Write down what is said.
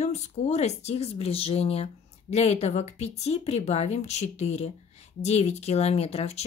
Скорость их сближения. Для этого к 5 прибавим 4. 9 км в час.